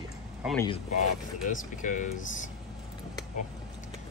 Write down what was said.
I'm gonna use Bob for this because, well,